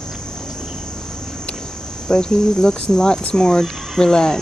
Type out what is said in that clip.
But he looks lots more relaxed.